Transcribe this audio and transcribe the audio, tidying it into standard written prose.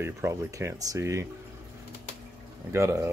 You probably can't see. I got a